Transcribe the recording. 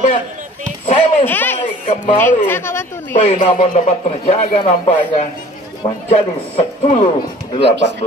Semi spike kembali. Namun dapat terjaga nampaknya menjadi 10-18.